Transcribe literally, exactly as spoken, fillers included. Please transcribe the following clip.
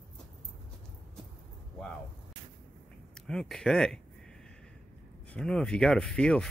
Wow. Okay. So I don't know if you got a feel